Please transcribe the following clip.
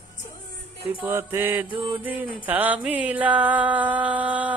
পথে দুদিন থামিলাম।